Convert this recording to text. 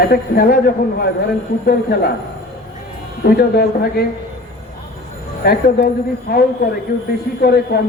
একটা খেলা যখন হয়, ধরেন ফুটবল খেলা, দুইটা দল থাকে, একটা দল যদি ফাউল করে, কেউ বেশি করে কম।